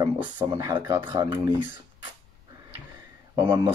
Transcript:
كم قصة من حركات خان يونس ومن.